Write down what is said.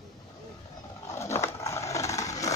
(no speech)